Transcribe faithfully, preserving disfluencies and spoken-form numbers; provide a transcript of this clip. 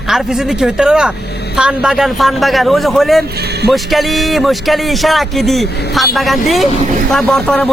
আর পিছনে কি হইতে না, ফান বাগান, ফান বাগান। ও যে হলেন মুশকালি মুশকালি ইশারা কি দি ফান বাগান দি বর্তমানে।